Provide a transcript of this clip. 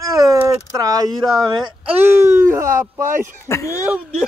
Ê, traíra, velho. Ih, rapaz. Meu Deus.